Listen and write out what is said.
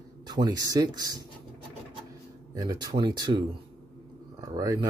26, and a 22. All right, now.